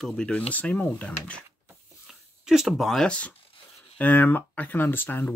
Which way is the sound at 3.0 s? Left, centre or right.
Left.